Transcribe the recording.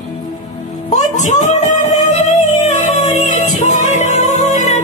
ओ छोड़ो ना मैया मोरी, छोड़ो।